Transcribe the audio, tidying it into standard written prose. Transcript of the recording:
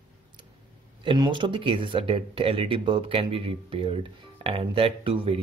In most of the cases, a dead LED bulb can be repaired, and that too very